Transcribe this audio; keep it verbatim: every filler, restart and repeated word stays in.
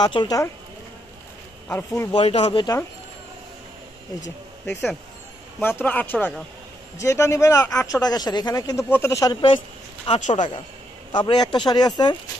আঁচলটা আর ফুল বডিটা হবে এটা, এই যে দেখছেন, মাত্র আটশো টাকা। যেটা নেবেন আটশো টাকা শাড়ি। এখানে কিন্তু প্রত্যেকটা শাড়ির প্রাইস আটশো টাকা। তারপরে একটা শাড়ি আছে।